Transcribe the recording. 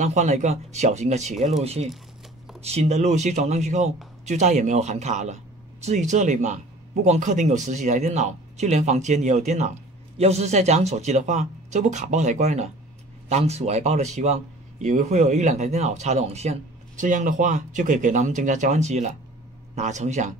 换了一个小型的企业路由器。新的路由器装上去后，就再也没有喊卡了。至于这里嘛，不光客厅有十几台电脑，就连房间也有电脑。要是再加上手机的话，这不卡爆才怪呢。当时我还抱着希望，以为会有一两台电脑插的网线，这样的话就可以给他们增加交换机了。哪成想。